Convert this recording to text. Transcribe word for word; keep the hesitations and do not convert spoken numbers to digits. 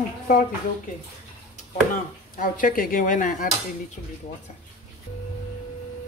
Salt is okay for now. I'll check again when I add a little bit water.